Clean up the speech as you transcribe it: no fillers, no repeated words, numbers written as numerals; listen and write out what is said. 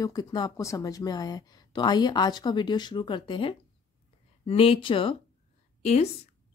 कितना आपको समझ में आया है। तो आइए आज का वीडियो शुरू करते हैं। Nature is.